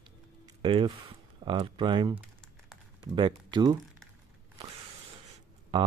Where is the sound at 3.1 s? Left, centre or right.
Centre.